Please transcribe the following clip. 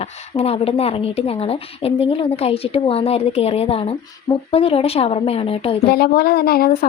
അങ്ങനെ അവിടെ നിന്ന് ഇറങ്ങിയിട്ട് ഞങ്ങൾ എന്തെങ്കിലും ഒന്ന് കഴിച്ചിട്ട് പോകാമെന്ന് കരുതി കയറിയതാണ്. 30 രൂപയുടെ ഷവർമ്മയാണ് കേട്ടോ ഇത്. വില പോലെ തന്നെ അതിനകത്ത്.